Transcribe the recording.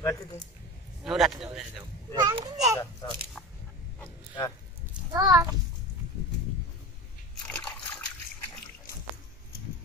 ওরাতে দাও, ওরাতে দাও। হ্যাঁ।